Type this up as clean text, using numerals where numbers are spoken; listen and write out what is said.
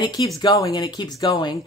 It keeps going and it keeps going.